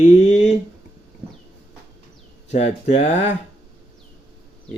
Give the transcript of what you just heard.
Jadah.